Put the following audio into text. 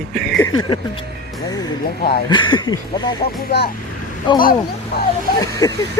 แล้วนี่ไปเลี้ยงควาย แล้วแม่ชอบพูดว่า โอ้โห ไปเลี้ยงควายแล้วไป